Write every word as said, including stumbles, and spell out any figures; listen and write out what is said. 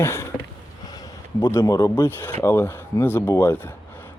Будемо робити, але не забувайте.